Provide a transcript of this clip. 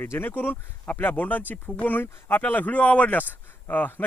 जेणेकरून आपल्या बोंडांची फुगवण होईल. आपल्याला व्हिडिओ आवडल्यास.